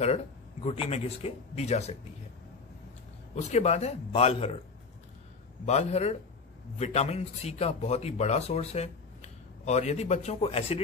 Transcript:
हरड़ घुटी में घिस के दी जा सकती है। उसके बाद है बाल हरड़। बाल हरड़ विटामिन सी का बहुत ही बड़ा सोर्स है और यदि बच्चों को एसिडिटी